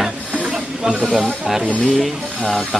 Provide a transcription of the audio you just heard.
Untuk hari ini.